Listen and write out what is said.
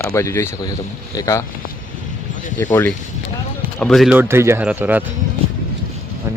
આ બાજુ જોઈ શકો છો તમે, એક આ, એક ઓલી, આ બધી લોડ થઈ જાય રાતો રાત. અને